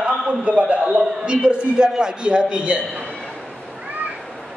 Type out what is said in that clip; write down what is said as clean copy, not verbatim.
Ampun kepada Allah, dibersihkan lagi hatinya.